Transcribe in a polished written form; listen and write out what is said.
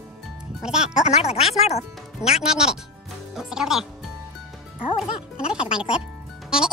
What is that? Oh, a marble, a glass marble. Not magnetic. Oh, stick it over there. Oh, what is that? Another type of binder clip. And it